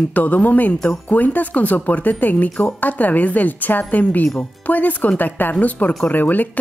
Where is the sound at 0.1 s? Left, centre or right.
Left.